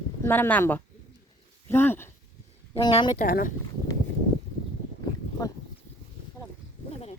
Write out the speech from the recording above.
มาน้ำน้ำบ่ พี่น้อง ยังงามเลยจ้ะเนาะ คน